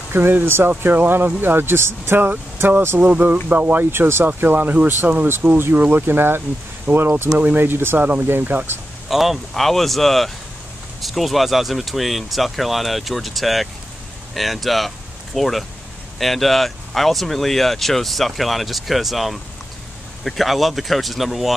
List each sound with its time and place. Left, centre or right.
0.1 s speech: right
3.4 s speech: right
8.0 s speech: right
9.1 s speech: centre